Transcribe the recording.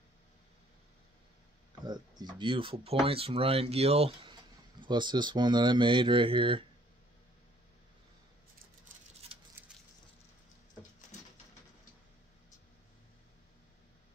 Got these beautiful points from Ryan Gill, plus this one that I made right here.